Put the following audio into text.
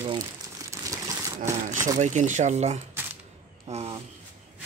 এবং সবাইকে ইনশাআল্লাহ।